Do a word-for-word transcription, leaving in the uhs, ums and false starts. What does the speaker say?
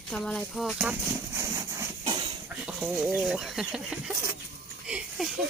ทำอะไรพ่อครับ โอ้โห